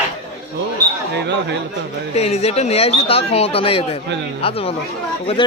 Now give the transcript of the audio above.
ও এইবার হইলো তো। টেনে যেটা নিয়ে আসি তা ক্ষমতা নেই এদের। হইলো না। আচ্ছা বলো ওকে।